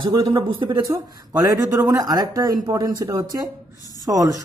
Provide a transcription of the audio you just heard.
আশা করি তোমরা বুঝতে পেরেছো। কলয়েডীয় দ্রবণে আরেকটা ইম্পর্টেন্ট, সেটা হচ্ছে সলসন।